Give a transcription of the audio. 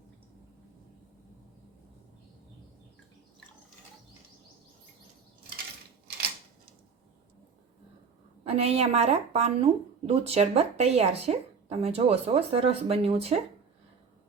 અને અહીંયા મારા પાનનું દૂધ શરબત તૈયાર છે. તમે જુઓ છો, સરસ બન્યું છે.